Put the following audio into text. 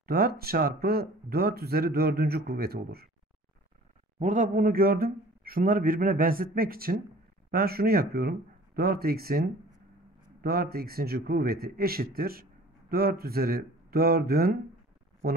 4 çarpı 4 üzeri 4. kuvveti olur. Burada bunu gördüm. Şunları birbirine benzetmek için ben şunu yapıyorum. 4x'in 4x'inci kuvveti eşittir. 4 üzeri 4'ün bunu